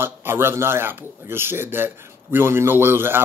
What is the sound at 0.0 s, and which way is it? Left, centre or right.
Speech, right.